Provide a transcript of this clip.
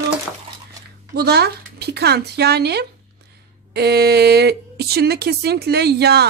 Bu da pikant, yani içinde kesinlikle yağ.